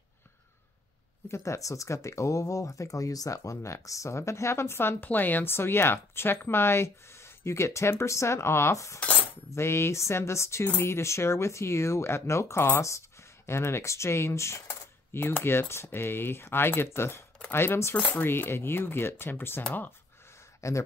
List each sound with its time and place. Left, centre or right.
1.3 s speech: left
15.1 s speech: left
20.6 s speech: left